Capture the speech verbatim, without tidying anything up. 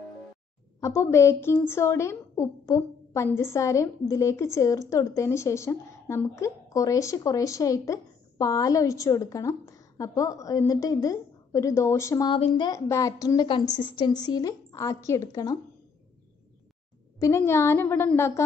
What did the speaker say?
അപ്പോൾ ബേക്കിംഗ് സോഡയും ഉപ്പും പഞ്ചസാരയും ഇതിലേക്ക് ചേർത്ത് കൊടുത്തതിന് ശേഷം നമുക്ക് കുറേശ്ശെ കുറേശ്ശെയായിട്ട് പാലൊഴിച്ചു കൊടുക്കണം. അപ്പോൾ എന്നിട്ട് ഇത് ഒരു ദോശമാവിന്റെ ബാറ്ററിന്റെ കൺസിസ്റ്റൻസിയിൽ ആക്കിയെടുക്കണം. പിന്നെ ഞാനിവിടെ ഉണ്ടാക്കാൻ